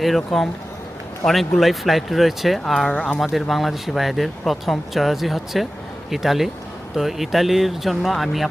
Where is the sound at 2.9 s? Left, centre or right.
Centre.